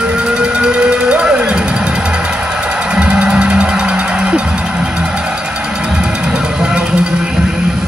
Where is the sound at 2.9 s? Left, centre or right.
Right.